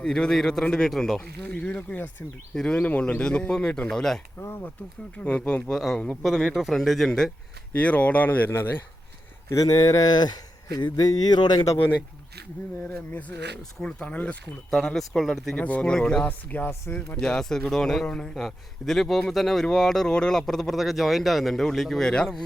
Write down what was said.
20-22 metre ഉണ്ടോ? ഇത് 20-ലൊക്കെ ജാസ്തി ഉണ്ട്. 20-ന് മുകളിലുണ്ട്. ഇത് 30 മീറ്റർ ഉണ്ടാവും അല്ലേ? ആ, 10-30 മീറ്റർ ഉണ്ട്. 30 മീറ്റർ ഫ്രണ്ടേജ് ഉണ്ട്. ഈ റോഡാണ് വരുന്നത്. ഇത് നേരെ, ഇത് ഈ റോഡ് എങ്ങോട്ടാണ് പോകുന്നത്? ഇത് നേരെ MES school, തണലിന്റെ school. തണൽ സ്കൂളിന്റെ അടുത്തേക്ക് പോകുന്ന road. Gas gas godown. ഇതിൽ പോകുമ്പോൾ തന്നെ ഒരുപാട് റോഡുകൾ അപ്പുറത്തപ്പുറത്തൊക്കെ ജോയിന്റ് ആകുന്നുണ്ട്. ഉള്ളിലേക്ക് വരിക.